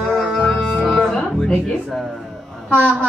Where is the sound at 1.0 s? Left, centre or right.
Centre.